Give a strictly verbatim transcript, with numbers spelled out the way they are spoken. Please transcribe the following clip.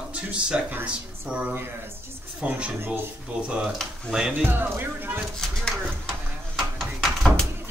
Two seconds per function, both both uh, landing. We already went, we already. I think.